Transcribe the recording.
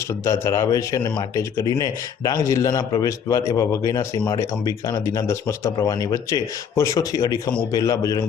શ્રદ્ધા ધરાવે છે અને માટે જ કરીને ડાંગ જિલ્લાના પ્રવેશદ્વાર એવા વઘઈના સીમાડે અંબિકા નદીના ધસમસતા પ્રવાહની વચ્ચે વર્ષોથી અડીખમ ઉભેલા બજરંગ.